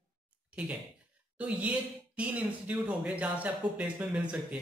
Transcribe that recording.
ठीक है, तो ये तीन इंस्टीट्यूट हो गए जहां से आपको प्लेसमेंट मिल सकती है।